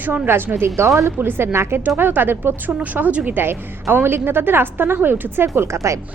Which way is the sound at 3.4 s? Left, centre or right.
Right.